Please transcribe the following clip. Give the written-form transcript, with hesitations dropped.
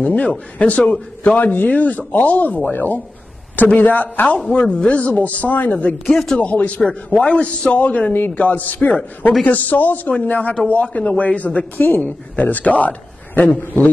The new. And so God used olive oil to be that outward visible sign of the gift of the Holy Spirit. Why was Saul going to need God's Spirit? Well, because Saul's going to now have to walk in the ways of the king, that is God, and lead.